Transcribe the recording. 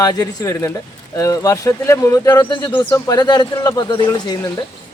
ആചരിച്ചു വരുന്നുണ്ട്. വർഷത്തിലെ 365 ദിവസം പലതരത്തിലുള്ള പദ്ധതികൾ ചെയ്യുന്നുണ്ട്.